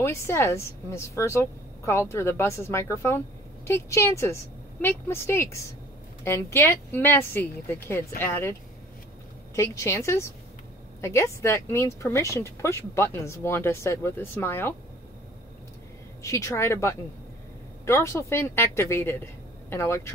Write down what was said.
Always says, Miss Frizzle called through the bus's microphone, take chances, make mistakes, and get messy, the kids added. Take chances? I guess that means permission to push buttons, Wanda said with a smile. She tried a button. Dorsal fin activated. An